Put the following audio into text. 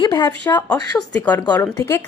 ভ্যাবসা অস্বস্তিকর গরম থেকে।